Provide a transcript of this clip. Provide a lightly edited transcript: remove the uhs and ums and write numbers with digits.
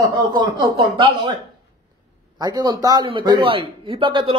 Contarlo, ¿ves? Hay que contarlo y meterlo ahí. ¿Y para qué te lo